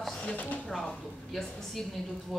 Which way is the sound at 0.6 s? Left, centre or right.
Centre.